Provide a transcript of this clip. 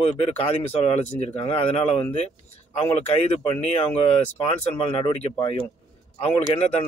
பேர் காதிம் விசாவில் வேலை செஞ்சுருக்காங்க. அதனால் வந்து அவங்கள கைது பண்ணி அவங்க ஸ்பான்சர் மேலே நடவடிக்கை பாயும். அவங்களுக்கு என்ன தண்டனை?